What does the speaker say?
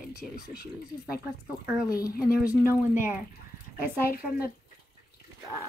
Too, so she was just like, let's go early, and there was no one there aside from the